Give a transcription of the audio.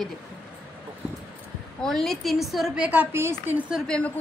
ये देखो, ओनली 300 रुपये का पीस, 300 रुपये में।